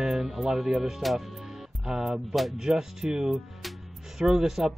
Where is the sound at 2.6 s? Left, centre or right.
Centre.